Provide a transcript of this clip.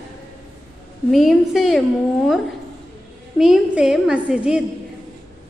Meme से मोर, meme से मस्जिद।